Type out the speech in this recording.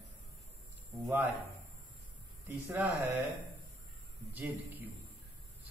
Y, तीसरा है Z cube.